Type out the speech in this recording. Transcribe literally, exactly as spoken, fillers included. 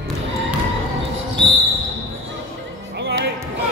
All right.